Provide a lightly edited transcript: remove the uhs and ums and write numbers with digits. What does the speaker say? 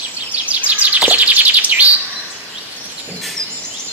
(no speech)